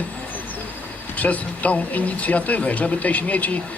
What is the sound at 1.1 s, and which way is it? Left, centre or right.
A man's voice, left.